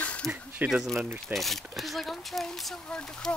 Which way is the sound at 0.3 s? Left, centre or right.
Right.